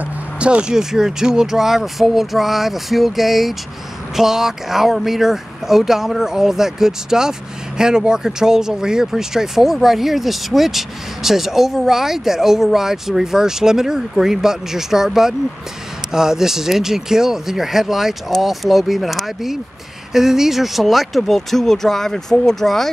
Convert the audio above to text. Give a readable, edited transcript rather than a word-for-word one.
Tells you if you're in two-wheel drive or four-wheel drive, a fuel gauge, clock, hour meter, odometer, all of that good stuff. Handlebar controls over here, pretty straightforward. Right here, this switch says override. That overrides the reverse limiter. Green button's your start button. This is engine kill, and then your headlights off, low beam and high beam. And then these are selectable two-wheel drive and four-wheel drive.